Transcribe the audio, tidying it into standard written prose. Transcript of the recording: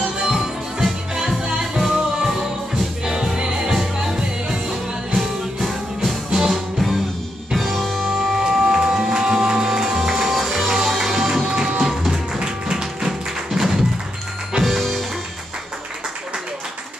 Me gusta en mi casa de noche en el Café Madrid.